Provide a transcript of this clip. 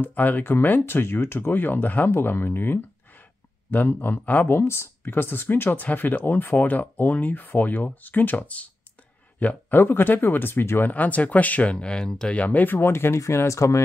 I recommend to you to go here on the hamburger menu, then on albums, because the screenshots have here their own folder only for your screenshots. Yeah, I hope I could help you with this video and answer a question. And yeah, maybe if you want, you can leave me a nice comment.